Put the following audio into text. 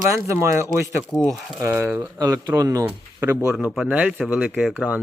Venza має ось таку електронну приборну панель, це великий екран.